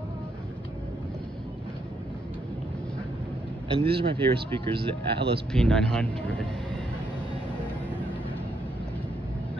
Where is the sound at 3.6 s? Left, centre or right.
Right.